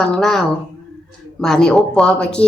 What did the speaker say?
ั่งลาว บาดนี้โอปอไปขี่